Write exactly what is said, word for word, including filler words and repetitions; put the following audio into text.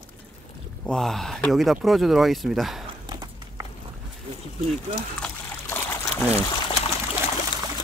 와, 여기다 풀어주도록 하겠습니다. 깊으니까. 네.